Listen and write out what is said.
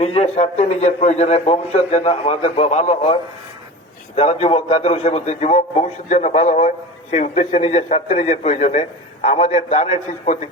নিজের স্বার্থে নিজের প্রয়োজনে ভবিষ্যৎ যেন আমাদের ভালো হয়, যারা যুবক তাদের উদ্দেশ্যে বলতে, যুবক ভবিষ্যৎ যেন ভালো হয় সেই উদ্দেশ্যে নিজের স্বার্থে নিজের প্রয়োজনে আমাদের ধানের শীষ প্রতীক।